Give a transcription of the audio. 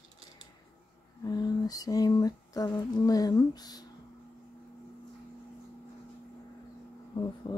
And the same with the limbs. Hopefully.